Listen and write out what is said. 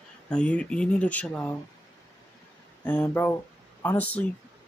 Now you need to chill out. And bro, honestly,